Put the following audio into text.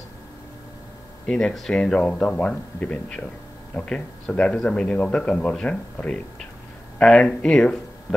in exchange of the one debenture. Okay, so that is the meaning of the conversion rate. And if the